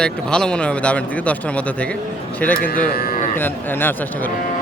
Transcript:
একটু ভালো মনে হবে দামের দিকে 10টার মধ্যে থেকে, সেটা কিন্তু কেনা নেওয়ার চেষ্টা করবো।